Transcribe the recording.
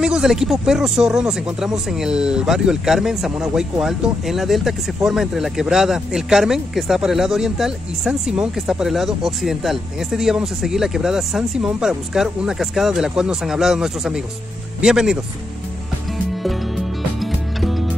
Amigos del equipo Perro Zorro, nos encontramos en el barrio El Carmen, Zamora Huayco Alto, en la delta que se forma entre la quebrada El Carmen, que está para el lado oriental, y San Simón, que está para el lado occidental. En este día vamos a seguir la quebrada San Simón para buscar una cascada de la cual nos han hablado nuestros amigos. Bienvenidos.